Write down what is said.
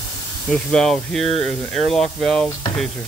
This valve here is an airlock valve in case there's